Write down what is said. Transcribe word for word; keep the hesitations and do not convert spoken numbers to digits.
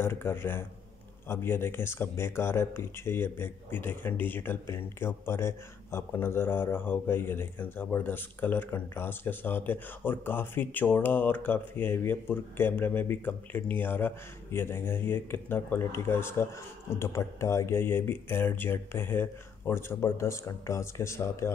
कर रहे हैं। अब ये देखें इसका बैक आ रहा है पीछे, ये बैक भी देखें डिजिटल प्रिंट के ऊपर है, आपको नज़र आ रहा होगा। ये देखें ज़बरदस्त कलर कंट्रास्ट के साथ है और काफ़ी चौड़ा और काफ़ी हैवी है, पूरे कैमरे में भी कंप्लीट नहीं आ रहा। ये देखें ये कितना क्वालिटी का इसका दुपट्टा आ गया, ये भी एयर जेट पे है और ज़बरदस्त कंट्रास्ट के साथ है।